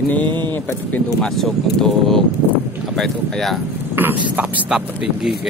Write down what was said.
Ini pintu masuk untuk apa itu kayak staf-staf petinggi.